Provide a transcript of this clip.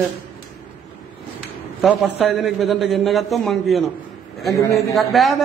තව පස් හය දෙනෙක් මෙතනට ගෙන්න ගත්තොත් මං කියනවා. ඇඳුම් නීති බෑ.